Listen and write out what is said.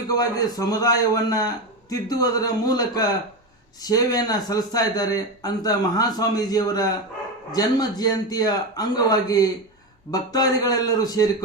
ಸಮುದಾಯವನ್ನು ತಿದ್ದುವುದರ ಮೂಲಕ ಸೇವೆಯನ್ನು ಸಲ್ಲಿಸ್ತಾ ಇದ್ದಾರೆ. ಅಂತ ಮಹಾಸ್ವಾಮೀಜಿಯವರ ಜನ್ಮ ಜಯಂತಿಯ ಅಂಗವಾಗಿ ಭಕ್ತಾದಿಗಳೆಲ್ಲರೂ ಸೇರಿಕೊಂಡು.